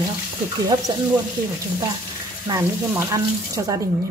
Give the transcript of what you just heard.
Cực kỳ hấp dẫn luôn khi mà chúng ta làm những cái món ăn cho gia đình.